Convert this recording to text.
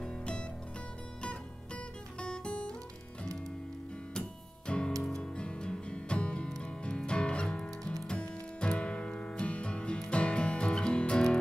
(no speech)